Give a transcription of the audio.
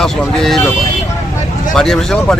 আসলাম যে এই ব্যাপার, পার্টি অফিসে। পার্টি।